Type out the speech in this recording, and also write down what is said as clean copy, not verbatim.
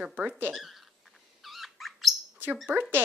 Your birthday. It's your birthday.